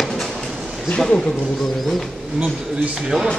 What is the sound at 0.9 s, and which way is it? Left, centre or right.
Speech, centre.